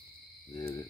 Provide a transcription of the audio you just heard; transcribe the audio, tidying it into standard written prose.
Diri.